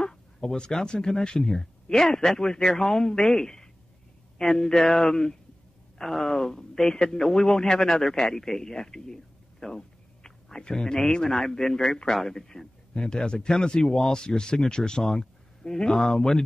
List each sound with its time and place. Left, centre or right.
0.0 s speech: centre